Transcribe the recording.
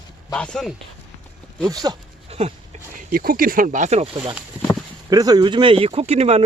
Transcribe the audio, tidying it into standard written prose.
맛은 없어. 이 코끼리 마늘 맛은 없어, 맛. 그래서 요즘에 이 코끼리 마늘.